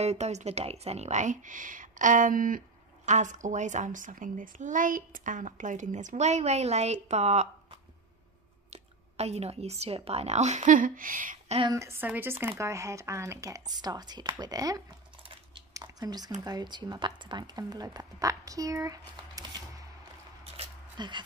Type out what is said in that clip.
Those are the dates anyway. As always, I'm starting this late and uploading this way, way late, but are you not used to it by now? So we're just going to go ahead and get started with it. So I'm just going to go to my back to bank envelope at the back here. Look at